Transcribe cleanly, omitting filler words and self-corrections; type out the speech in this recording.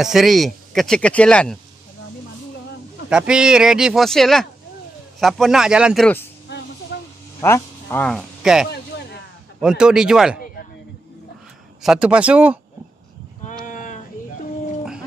Seri kecil-kecilan. Tapi ready for sale lah. Siapa nak jalan terus. Ha? Ha, okey. Untuk dijual. Satu pasu. Itu.